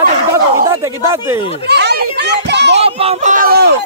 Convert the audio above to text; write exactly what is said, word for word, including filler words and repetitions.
Quítate, quítate, quítate. ¡Vos, pamado!